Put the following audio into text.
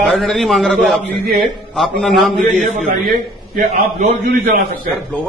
Biodata नहीं मांग रहा कोई आप लीजिए, अपना नाम दीजिए। ये बताइए कि आप ब्लोअर क्यों नहीं चला सकते?